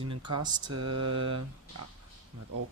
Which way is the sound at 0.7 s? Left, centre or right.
Right.